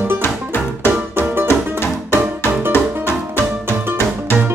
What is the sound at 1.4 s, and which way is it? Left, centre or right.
Music, left.